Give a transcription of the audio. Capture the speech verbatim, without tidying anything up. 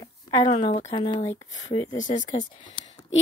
I don't know what kind of like fruit this is, because